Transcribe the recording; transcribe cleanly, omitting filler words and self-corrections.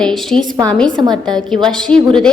श्री स्वामी समर्थ किंवा श्री गुरुदेव.